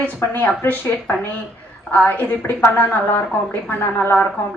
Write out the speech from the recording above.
பண்ணி, அப்ரிஷியேட் பண்ணி, இது இப்படி பண்ணால் நல்லாயிருக்கும், அப்படி பண்ணால் நல்லாயிருக்கும்.